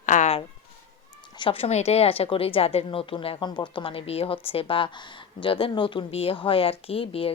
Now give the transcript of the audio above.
আর সবসময় এটাই আশা করি যাদের নতুন এখন বর্তমানে বিয়ে হচ্ছে বা যাদের নতুন বিয়ে হয় আর কি, বিয়ে।